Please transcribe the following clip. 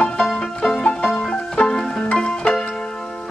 (no speech)